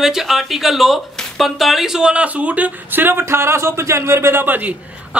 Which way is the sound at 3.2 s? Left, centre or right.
Right.